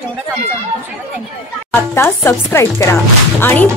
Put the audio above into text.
एवढाच आमचा उद्देश होता. Thank you. आता सबस्क्राईब करा आणि.